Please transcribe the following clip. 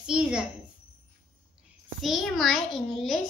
Seasons. See my English.